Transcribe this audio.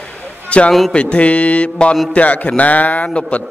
ចឹងពិធីបុណ្យទក្ខិណានុប